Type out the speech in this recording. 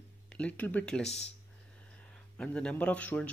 little bit less, and the number of students.